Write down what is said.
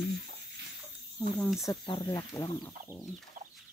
Hanggang sa Tarlac lang ako.